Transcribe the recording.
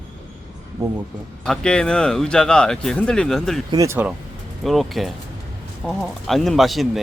뭐 먹을 거야? 밖에는 의자가 이렇게 흔들립니다. 흔들림. 그네처럼 요렇게. 앉는 맛이 있네.